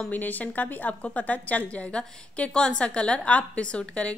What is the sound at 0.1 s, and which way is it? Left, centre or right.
A woman's voice, left.